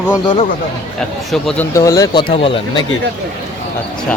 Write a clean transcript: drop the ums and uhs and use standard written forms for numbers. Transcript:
পর্যন্ত হলে কথা। 100 পর্যন্ত হলে কথা বলেন নাকি? আচ্ছা।